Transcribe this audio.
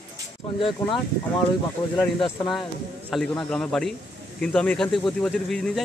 সঞ্জয় কোনার, আমার ওই বাঁকুড়া জেলার ইন্দাস থানা শালিকোনা গ্রামে বাড়ি, কিন্তু আমি এখান থেকে প্রতি বছর বীজ নিয়ে যাই।